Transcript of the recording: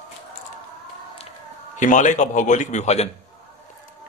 हिमालय का भौगोलिक विभाजन।